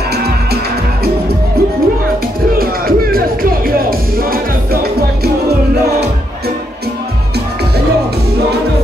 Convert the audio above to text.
One, two, three, let's go, yo. Man, I suffer too long. Yo, man.